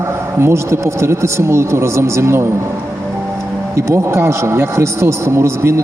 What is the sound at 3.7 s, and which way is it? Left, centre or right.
Speech, right.